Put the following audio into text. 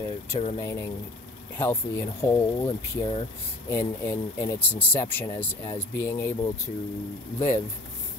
to remaining healthy and whole and pure in its inception as being able to live.